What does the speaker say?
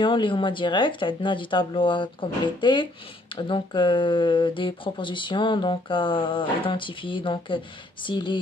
اللي هما directes، عندنا des tableaux à compléter, donc des propositions donc à identifier, donc si les.